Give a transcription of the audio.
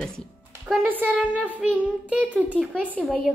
Sì. Quando saranno finiti tutti questi voglio